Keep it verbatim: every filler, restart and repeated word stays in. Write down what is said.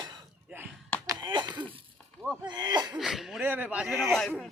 মরে যাবে, বাঁচবে না ভাই।